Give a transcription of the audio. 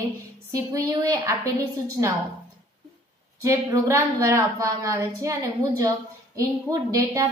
સીપીયુએ આપેલી સૂચનાઓ જે પ્રોગ્રામ દ્વારા આપવામાં આવે છે અને મુજબ ઇનપુટ ડેટા.